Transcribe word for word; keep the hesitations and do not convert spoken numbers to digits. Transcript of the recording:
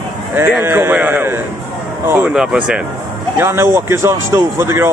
Den kommer jag ihåg. Ja. hundra procent. Janne Åkesson, stor fotograf.